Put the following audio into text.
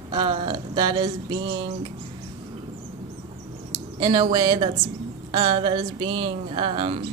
That is being in a way that is being.